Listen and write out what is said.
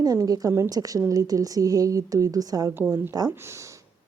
ನನಗೆ ಕಮೆಂಟ್ ಸೆಕ್ಷನಲ್ಲಿ ತಿಳಿಸಿ ಹೇಗಿತ್ತು ಇದು ಸಾಗು ಅಂತ.